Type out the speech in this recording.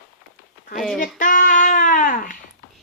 가지겠다.